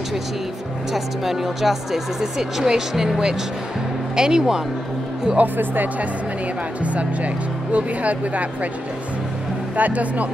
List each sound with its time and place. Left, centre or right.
0.9 s speech: centre
5.4 s speech: right
6.8 s speech: right
9.8 s speech: right